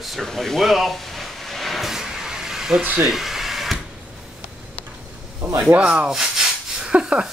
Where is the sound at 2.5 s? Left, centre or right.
Centre.